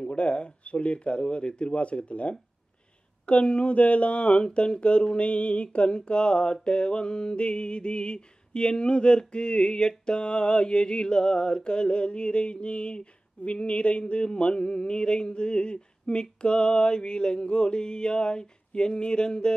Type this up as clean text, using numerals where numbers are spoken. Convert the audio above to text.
கூட சொல்லியிருக்காரு ஒரு திருவாசகத்தில். கண்ணுதலான் தன் கருணை கண் காட்ட வந்தெய்தி எண்ணுதற்கு எட்டா எழிலார் கழல் இறைஞ்சி விண்ணிறைந்து மண் நிறைந்து மிக்காய் விலங்கொலியாய் எண்ணிறந்த.